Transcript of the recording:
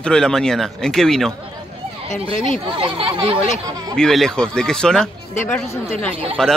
De la mañana. ¿En qué vino? En Remí, porque vivo lejos. ¿Vive lejos? ¿De qué zona? De Barrio Centenario. ¿Para